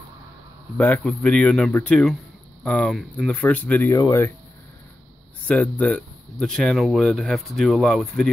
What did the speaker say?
Back with video number 2. In the first video I said that the channel would have to do a lot with video.